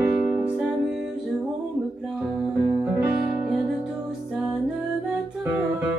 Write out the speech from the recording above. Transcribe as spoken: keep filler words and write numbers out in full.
On s'amuse, on me plaint, rien de tout ça ne m'atteint.